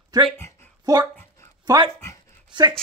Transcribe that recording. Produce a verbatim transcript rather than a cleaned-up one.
Three, four, five, six.